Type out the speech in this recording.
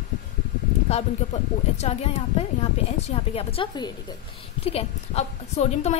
Carbon के ऊपर OH आ गया, यहाँ पर, यहाँ पे H, यहाँ पे क्या बचा, फ्री रेडिकल, ठीक है। अब सोडियम तो।